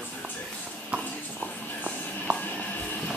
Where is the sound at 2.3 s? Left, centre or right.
Right.